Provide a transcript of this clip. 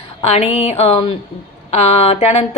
आणि त्यानंतर.